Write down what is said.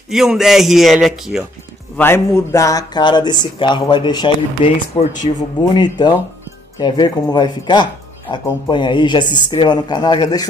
E um DRL aqui, ó. Vai mudar a cara desse carro, vai deixar ele bem esportivo, bonitão. Quer ver como vai ficar? Acompanha aí, já se inscreva no canal, já deixa.